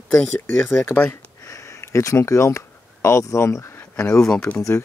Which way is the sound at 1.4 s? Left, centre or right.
Left.